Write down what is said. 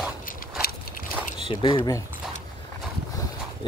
Shit bigger been.